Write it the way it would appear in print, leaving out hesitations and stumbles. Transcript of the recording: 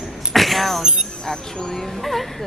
Round, actually.